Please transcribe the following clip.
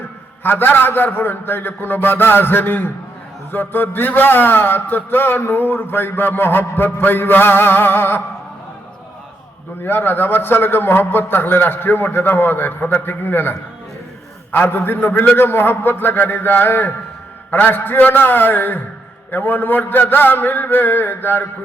হাজার হাজার পড়ইন, তাইলে কুনু বাধা আছে নি? যত দিবা তত নূর পাইবা, মহব্বত পাইবা। দুনিয়ার রাজা বাদশার লগে মহব্বত থাকলে রাষ্ট্রীয় মর্যাদা পাওয়া যায়, কথা ঠিক নি না? আর যদি নবীর লগে মহব্বত লাগানি যায়, রাষ্ট্রীয় নায়, এমন মর্যাদা মিলবে যার